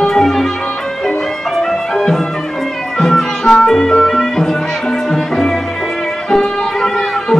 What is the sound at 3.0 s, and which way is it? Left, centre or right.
Music, centre.